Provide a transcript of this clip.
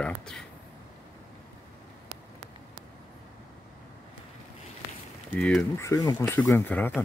Teatro. E não sei, não consigo entrar, tá?